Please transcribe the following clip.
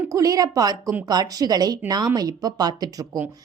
குளிர பார்க்கும் காட்சிகளை நாம இப்ப பார்த்துட்டு இருக்கோம்.